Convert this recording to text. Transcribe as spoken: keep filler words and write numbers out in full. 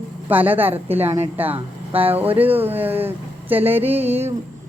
പലതരത്തിലാണ് കേട്ടോ. ഒരു ചിലർ ഈ.